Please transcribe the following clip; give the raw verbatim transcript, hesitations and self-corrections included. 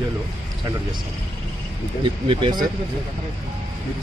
Hand over చేస్తాం. మీ- మీ పేరు sir?